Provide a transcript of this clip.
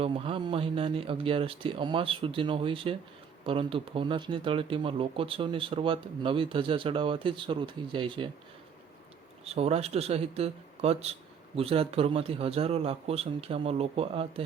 મહા મહિનાની અગિયારસથી અમાસ સુધીનો હોય છે, પરંતુ ભવનાથની તળેટીમાં લોકોત્સવની શરૂઆત નવી ધજા ચડાવવાથી જ શરૂ થઈ જાય છે. સૌરાષ્ટ્ર સહિત કચ્છ, ગુજરાતભરમાંથી હજારો લાખો સંખ્યામાં લોકો આ.